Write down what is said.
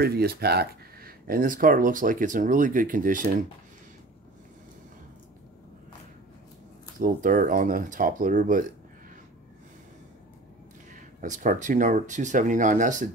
Previous pack. And this card looks like it's in really good condition. There's a little dirt on the top loader, but that's card number 279. That's the